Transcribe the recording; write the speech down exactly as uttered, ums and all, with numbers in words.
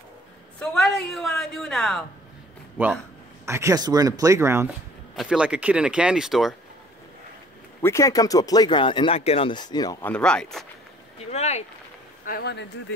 So what do you want to do now? Well, I guess we're in a playground. I feel like a kid in a candy store. We can't come to a playground and not get on the, you know, on the rides. You're right. I want to do this.